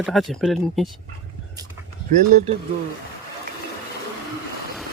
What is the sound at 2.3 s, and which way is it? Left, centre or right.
Speech, centre.